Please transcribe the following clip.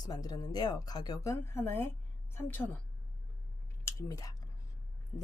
만들었는데요. 가격은 하나에 3,000원입니다.